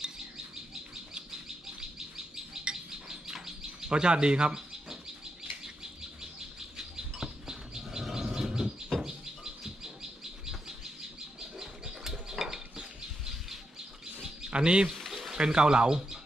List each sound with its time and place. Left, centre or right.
1.8 s bird: centre
6.7 s bird: centre
11.5 s a sound: centre
14.5 s speech: right
15.1 s a sound: centre
15.4 s speech: right